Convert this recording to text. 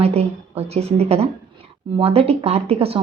అయితే వచ్చేసింది కదా. మొదటి కార్తీక.